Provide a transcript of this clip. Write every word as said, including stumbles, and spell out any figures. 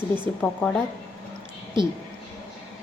ಬಿಸಿ pakoda, tea.